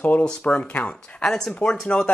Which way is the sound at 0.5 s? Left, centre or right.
Left.